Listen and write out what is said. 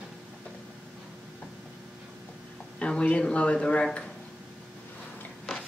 And we didn't lower the rec.